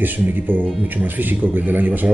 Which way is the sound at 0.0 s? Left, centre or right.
Right.